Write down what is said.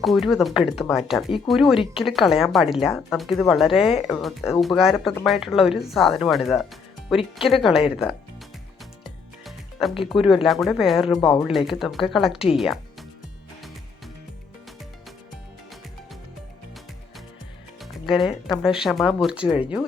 കുരു നമുക്ക് എടുത്ത് മാറ്റാം. ഈ കുരു ഒരിക്കലും കളയാൻ പാടില്ല. നമുക്കിത് വളരെ ഉപകാരപ്രദമായിട്ടുള്ള ഒരു സാധനമാണിത്. ഒരിക്കലും കളയരുത്. നമുക്ക് ഈ കുരു എല്ലാം കൂടെ വേറൊരു ബൗളിലേക്ക് നമുക്ക് കളക്ട് ചെയ്യാം. അങ്ങനെ നമ്മുടെ ഷമാം മുറിച്ച് കഴിഞ്ഞു.